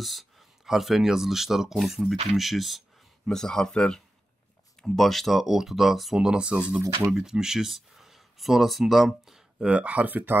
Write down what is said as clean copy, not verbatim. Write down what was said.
Harflerin yazılışları konusunu bitirmişiz. Mesela harfler başta, ortada, sonda nasıl yazılır bu konu bitirmişiz. Sonrasında harfi.